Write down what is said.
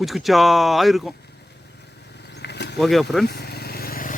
குச்சி குச்சா இருக்கும். Okay friends.